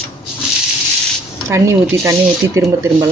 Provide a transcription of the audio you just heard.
தண்ணி ஊற்றி தண்ணி ஊற்றி திரும்ப திரும்ப.